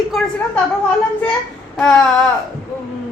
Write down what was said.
করেছিলাম, তারপর ভাবলাম যে।